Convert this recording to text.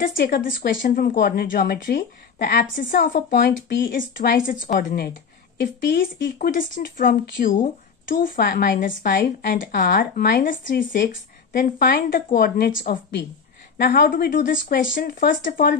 Let's take up this question from coordinate geometry. The abscissa of a point P is twice its ordinate. If P is equidistant from Q, 2, 5, minus 5 and R, minus 3, 6, then find the coordinates of P. Now, how do we do this question? First of all,